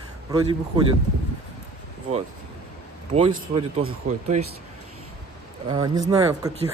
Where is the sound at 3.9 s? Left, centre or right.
Right.